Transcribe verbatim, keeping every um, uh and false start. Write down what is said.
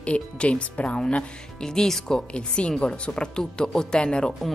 E James Brown. Il disco e il singolo soprattutto ottennero un